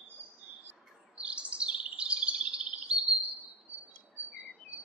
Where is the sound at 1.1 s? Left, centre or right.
Right.